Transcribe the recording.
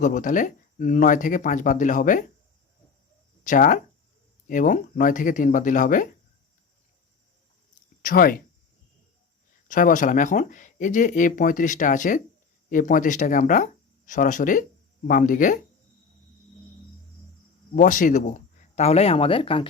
করবো। তাহলে 9 থেকে 5 বাদ দিলে হবে 4 এবং 9 থেকে 3 বাদ দিলে হবে 6। 6 বসালাম। এখন এই যে এ 35টা আছে, এ 35টাকে আমরা সরাসরি বাম দিকে বসিয়ে দেবো, তাহলেই আমাদের কাঙ্ক্ষিত।